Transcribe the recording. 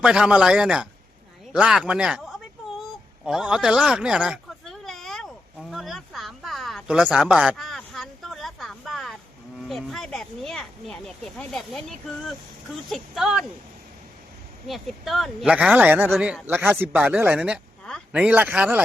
ไปทำอะไรอะเนี่ย ไหน รากมันเนี่ย เขาเอาไปปลูก อ๋อเอาแต่รากเนี่ยนะ เขาซื้อแล้ว อ๋อ ต้นละ3 บาท ตัวละ3 บาท พันต้นละ3 บาท เก็บให้แบบเนี้ยเนี่ยเก็บให้แบบเนี้ยนี่คือ10 ต้น เนี่ย10 ต้นเนี่ย ราคาเท่าไหร่นะตัวนี้ ราคา10 บาทหรืออะไรนะเนี่ย นะ ในนี้ราคาเท่าไหร่